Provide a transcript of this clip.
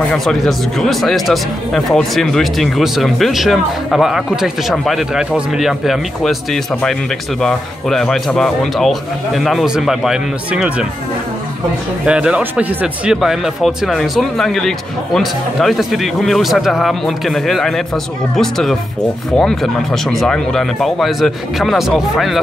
Ganz deutlich, dass es größer ist, das V10 durch den größeren Bildschirm, aber akkutechnisch haben beide 3000 mAh, MicroSD ist bei beiden wechselbar oder erweiterbar und auch Nano-SIM bei beiden Single-SIM. Der Lautsprecher ist jetzt hier beim V10 allerdings unten angelegt und dadurch, dass wir die Gummirückseite haben und generell eine etwas robustere Form, könnte man fast schon sagen, oder eine Bauweise, kann man das auch fallen lassen.